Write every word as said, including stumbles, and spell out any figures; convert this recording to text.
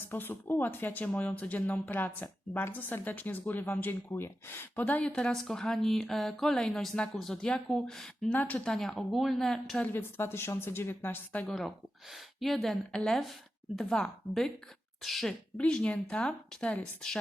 Sposób ułatwiacie moją codzienną pracę. Bardzo serdecznie z góry Wam dziękuję. Podaję teraz, kochani, kolejność znaków zodiaku na czytania ogólne, czerwiec dwa tysiące dziewiętnastego roku. jeden Lew, dwa Byk, trzy Bliźnięta, cztery Strzelec,